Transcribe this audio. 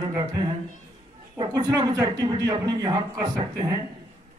बैठे हैं, वो कुछ ना कुछ एक्टिविटी अपनी यहाँ कर सकते हैं।